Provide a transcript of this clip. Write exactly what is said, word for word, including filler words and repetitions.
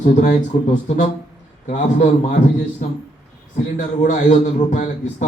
సుధరాయించుకుంటూ వస్తున్నాం. Crop loan మాఫీ చేసినాం. సిలిండర్ కూడా ఐదు వందల రూపాయలకు ఇస్తాం.